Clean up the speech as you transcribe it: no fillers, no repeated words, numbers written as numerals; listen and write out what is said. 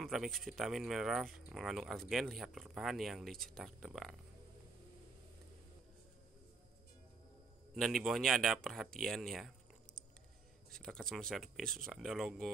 Premix vitamin mineral mengandung alergen, lihat bahan yang dicetak tebal. Dan di bawahnya ada perhatian ya. Sudah customer service, terus ada logo.